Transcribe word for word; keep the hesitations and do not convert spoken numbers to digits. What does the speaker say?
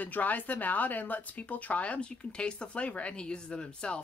And dries them out and lets people try them so you can taste the flavor, and he uses them himself.